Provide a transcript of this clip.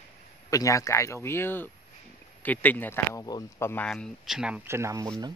បញ្ញាក្អែករបស់វាគេទិញដែរតើបងប្អូនប្រហែលឆ្នាំមុនហ្នឹង។